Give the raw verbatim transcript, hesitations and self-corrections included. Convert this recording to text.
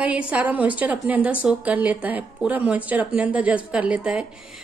ये सारा मॉइस्चर अपने अंदर सोक कर लेता है, पूरा मॉइस्चर अपने अंदर जज्ब कर लेता है।